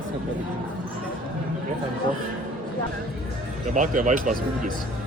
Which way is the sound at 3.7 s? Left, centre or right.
Right.